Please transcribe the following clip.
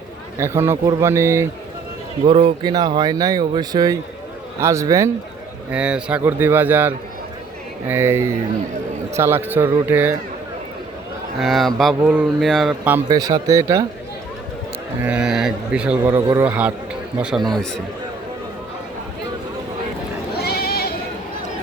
এখনও কোরবানি গরু কিনা হয় নাই, অবশ্যই আসবেন সাগরদি বাজার এই চালাকচর রুটে বাবুল মিয়ার পাম্পের সাথে এটা এক বিশাল বড় গরু হাট বসানো হয়েছে।